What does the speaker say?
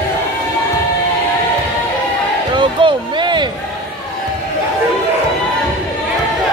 Yo, go, man.